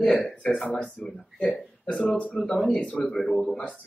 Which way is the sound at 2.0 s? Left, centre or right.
Left.